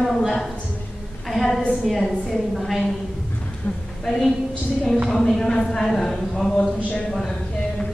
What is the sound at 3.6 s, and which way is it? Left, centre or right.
Speech, left.